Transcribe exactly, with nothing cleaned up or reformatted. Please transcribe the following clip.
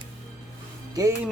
Kay.